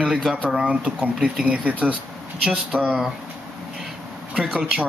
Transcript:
Finally got around to completing it. It is just a trickle charge.